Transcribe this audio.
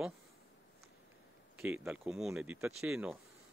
Che dal comune di Taceno